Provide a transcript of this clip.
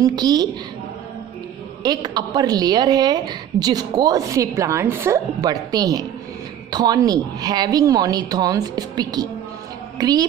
की एक upper layer है जिसको से प्लांट्स बढ़ते हैं। Thorny, having many thorns, spiky. Creep.